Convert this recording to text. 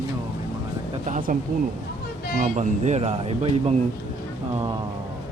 May mga nagtataas ang puno, mga bandera, iba-ibang.